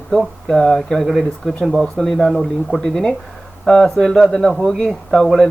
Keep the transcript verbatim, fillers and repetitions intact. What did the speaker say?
ಕ- ಕೆಳಗಡೆ ಡಿಸ್ಕ್ರಿಪ್ಷನ್ ಬಾಕ್ಸ್ನಲ್ಲಿ ನಾನು ಲಿಂಕ್ ಕೊಟ್ಟಿದ್ದೀನಿ. ಸೊ ಎಲ್ಲರೂ ಅದನ್ನು ಹೋಗಿ ತಾವುಗಳೆಲ್ಲ.